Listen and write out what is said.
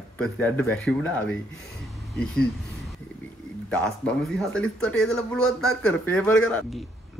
Campus යන්න බැරි වුණා. මේ 1948 ඉඳලා පුළුවන් නම් කර පේපර් කරන්න.